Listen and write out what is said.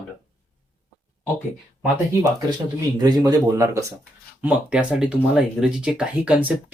Okay, मग आता ही वाक्यरचना तुम्ही इंग्रजीमध्ये बोलणार कसं? मग त्यासाठी तुम्हाला इंग्रजीचे काही कन्सेप्ट.